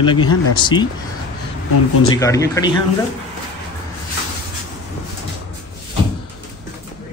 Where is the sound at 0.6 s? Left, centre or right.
Centre.